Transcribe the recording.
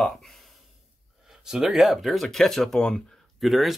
So there you have it. There's a catch up on Guderian's.